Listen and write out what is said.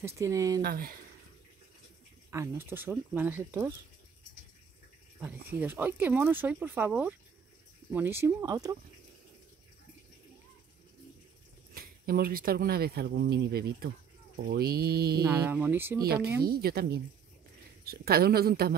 Tienen... A ver. Ah, no, estos son, van a ser todos parecidos. ¡Ay, qué mono soy, por favor! Monísimo, a otro. Hemos visto alguna vez algún mini bebito. Uy. Nada, monísimo también. y Aquí yo también. Cada uno de un tamaño.